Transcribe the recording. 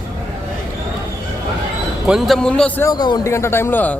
కొంచెం ముందు వస్తే ఒక 1 గంట టైంలో.